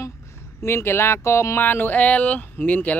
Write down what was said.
មានកីឡាករម៉ានូអែល មានកី